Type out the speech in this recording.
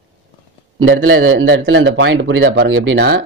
இந்த இடத்துல இந்த பாயிண்ட் புரியுதா பாருங்க. எப்படின்னா,